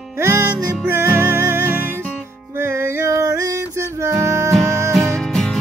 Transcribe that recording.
Any place where your incense rise.